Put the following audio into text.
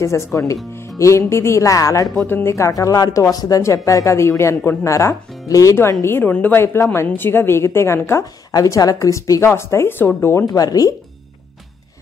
చేసేసుకోండి. ఏంటిది ఇలా ఆలాడిపోతుంది, కరకరలాడుతూ వస్తుందని చెప్పారు కదా ఈవిడ అనుకుంటున్నారా? లేదు అండి, రెండు వైపులా మంచిగా వేగితే కనుక అవి చాలా క్రిస్పీగా వస్తాయి. So don't worry.